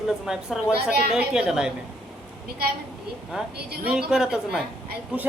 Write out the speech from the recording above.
नाही, सर्वांसाठी लय केलेलं आहे मी. मी काय म्हणते, हा? मी हे जे लोकं म्हणतात करतच नाही. ना, ऐकून. तुझ्या.